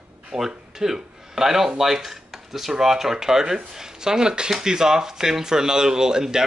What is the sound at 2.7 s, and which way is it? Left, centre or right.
Speech, centre.